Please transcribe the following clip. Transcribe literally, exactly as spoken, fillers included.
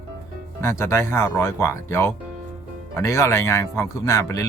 น่าจะได้ ห้าร้อย กว่า เดี๋ยว อันนี้ก็รายงานความคืบหน้าไปเรื่อยๆ